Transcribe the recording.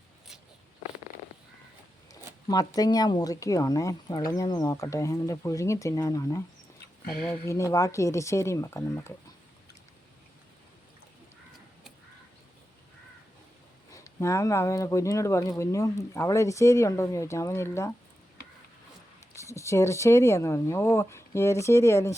മത്തങ്ങ മുറിക്കുകയാണേ, വിളഞ്ഞെന്ന് നോക്കട്ടെ, എന്നിട്ട് പുഴുങ്ങി തിന്നാനാണ്. അത് പിന്നെ ബാക്കി എരിശ്ശേരിയും വെക്കാം നമുക്ക്. ഞാൻ അവനെ പൊന്നിനോട് പറഞ്ഞു, പൊന്നു അവളെ എരിശ്ശേരി ഉണ്ടോയെന്ന് ചോദിച്ചു. അവനില്ല, ചെറുശ്ശേരിയാന്ന് പറഞ്ഞു. ഓ, എരിശ്ശേരി ആയാലും.